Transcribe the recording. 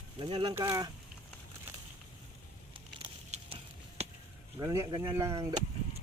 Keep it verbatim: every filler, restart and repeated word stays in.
Ganyan lang ka. Ganyan, ganyan lang ang.